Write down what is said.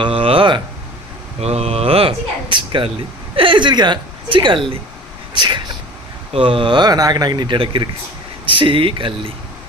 ஓ ஓ சிக்கல்லி, ஏ சிரிக்கா, சிக்கல்லி சிக்கல்லி. ஓ நாக்கு நாக்கு நீட்டு இடக்கு இருக்கு. சீ கல்லி.